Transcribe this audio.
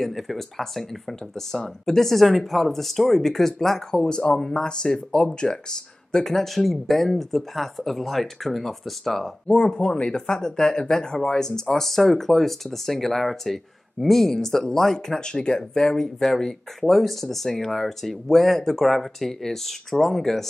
If it was passing in front of the sun. But this is only part of the story because black holes are massive objects that can actually bend the path of light coming off the star. More importantly, the fact that their event horizons are so close to the singularity means that light can actually get very, very close to the singularity where the gravity is strongest.